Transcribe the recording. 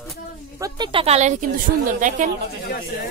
প্রত্যেকটা কালার কিন্তু সুন্দর, দেখেন।